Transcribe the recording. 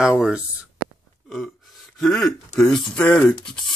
Hours. He's very.